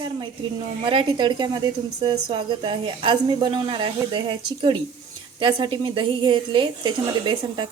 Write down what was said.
नमस्कार मैत्रिणींनो, मराठी तडक्यामध्ये तुमचं स्वागत आहे. आज मी बनवणार आहे दह्याची कढी. त्यासाठी मी दही घेतले, त्याच्यामध्ये बेसन टाकले.